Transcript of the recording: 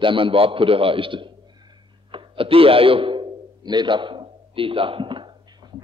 Da man var oppe på det højeste. Og det er jo netop det, der.